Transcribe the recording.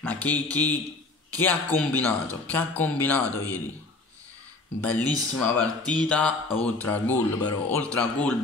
Ma che ha combinato? Che ha combinato ieri? Bellissima partita, oltre al gol però, oltre al gol.